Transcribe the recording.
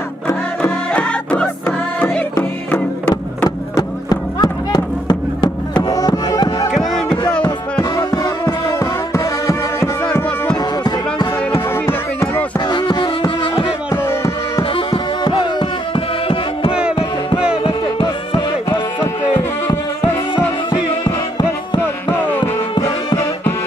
Quedan invitados para el 4 de agosto en Sarhuas, Huanchos, se lanza de la familia Peñalosa. Arévalo. ¡Muévete, muévete, gózate, gózate! Eso sí, eso no.